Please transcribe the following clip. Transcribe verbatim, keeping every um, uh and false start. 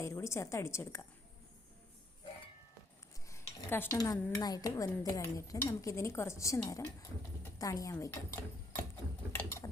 തൈര് കൂടി ചേർത്ത് അടിച്ചെടുക്കാം. കഷ്ണം നന്നായിട്ട് വെന്ത് കഴിഞ്ഞിട്ട് നമുക്കിതിന് കുറച്ച് നേരം തണിയാൻ വയ്ക്കാം.